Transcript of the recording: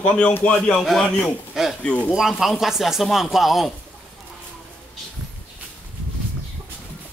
Kwame nko adi nko ani o. Yo. Wo amfa nkwasi asɛm ankɔ a ɔn.